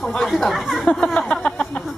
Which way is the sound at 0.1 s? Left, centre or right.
Centre.